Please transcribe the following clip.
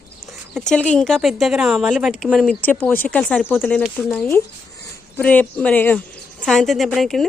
యాక్చువల్గా ఇంకా పెద్దగా రావాలి, వాటికి మనం ఇచ్చే పోషకాలు సరిపోతలేనట్టున్నాయి. రేపు మరి సాయంత్రం తెంపడానికి.